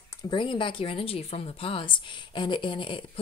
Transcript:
Bringing back your energy from the past, and it